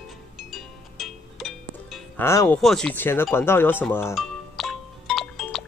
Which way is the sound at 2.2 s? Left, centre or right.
Centre.